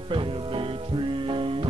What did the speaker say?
Family tree.